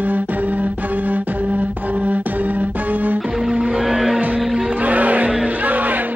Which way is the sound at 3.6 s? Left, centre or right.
Right.